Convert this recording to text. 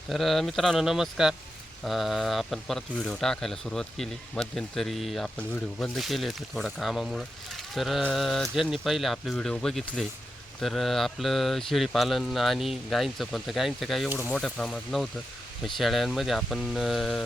तर मित्रांनो नमस्कार. आपण परत व्हिडिओ टाकायला सुरुवात केली. मध्यंतरी आपण व्हिडिओ बंद केले होते थोडं कामामुळं. तर ज्यांनी पहिले आपले व्हिडिओ बघितले तर आपलं शेळीपालन आणि गाईंचं पण, तर गाईंचं काही एवढं मोठ्या प्रमाणात नव्हतं, पण शेळ्यांमध्ये आपण.